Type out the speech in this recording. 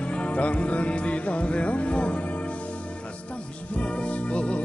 Tan rendida de amor hasta mis brazos.